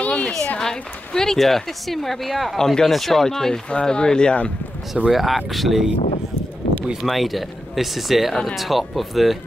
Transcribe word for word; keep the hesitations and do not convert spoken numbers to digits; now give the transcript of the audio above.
On this snow. Really Yeah. take this in where we are. I'm gonna try to. I really am. So we're actually, we've made it. This is it at the top of the